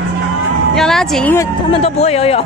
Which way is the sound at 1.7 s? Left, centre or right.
Left.